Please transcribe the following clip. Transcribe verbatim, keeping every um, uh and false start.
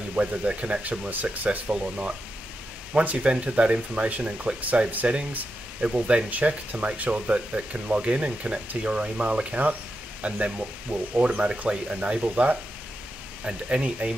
You whether the connection was successful or not. Once you've entered that information and click Save Settings, it will then check to make sure that it can log in and connect to your email account, and then we'll automatically enable that, and any email